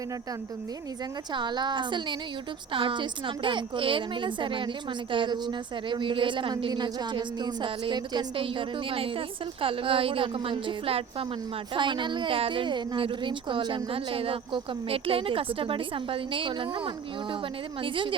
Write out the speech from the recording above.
పోయినట్టు అంటుంది. నిజంగా చాలా అసలు నేను యూట్యూబ్ స్టార్ట్ చేసినప్పుడు అంటే అనుకోలేదండి ఏమైనా సరే అండి, మనకి ఏది వచ్చినా సరే వీడియోస్ 2000 మంది నా కంటిన్యూగా చేస్తూ ఛానల్ని ఉండాలి. సబ్స్క్రైబ్ చేసుకుంటారు. ఎందుకంటే యూట్యూబ్ అనేది నేనైతే అస్సలు కలలో కూడా ఇది ఒక మంచి అనుకోలేదు. ప్లాట్ఫామ్ అనమాట. మనం ఫైనల్గా అయితే టాలెంట్ నా డ్రీమ్ కొంచెం కొంచెంగా నిరూపించుకోవాలన్నా లేదా ఒక్కొక్క మెట్టు ఎట్లయినా అయితే కష్టపడి ఎక్కుతుంది. నేను సంపాదించుకోవాలన్నా మనకి యూట్యూబ్ అనేది నిజం. మంచిగా.